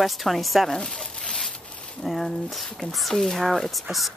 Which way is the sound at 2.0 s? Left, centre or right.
Centre.